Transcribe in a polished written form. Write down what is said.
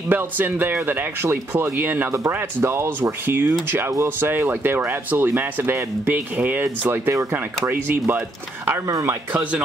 Belts in there that actually plug in. Now, the Bratz dolls were huge, I will say. Like, they were absolutely massive. They had big heads. Like, they were kind of crazy, but I remember my cousin